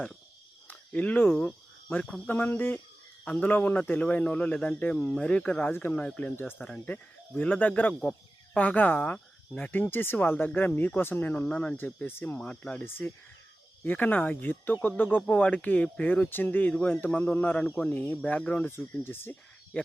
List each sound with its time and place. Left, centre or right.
0.7 s speech: centre
5.7 s speech: left
6.0 s speech: centre
6.6 s speech: centre
12.4 s speech: centre
12.8 s speech: left
19.7 s speech: centre